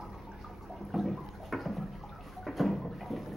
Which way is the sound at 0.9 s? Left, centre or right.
Centre.